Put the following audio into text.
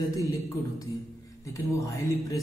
रहती है, लिक्विड होती है, लेकिन वो हाईली।